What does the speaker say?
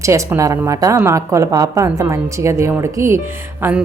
చేసుకున్నారనమాట. మా అక్క వాళ్ళ పాప అంత మంచిగా దేవుడికి.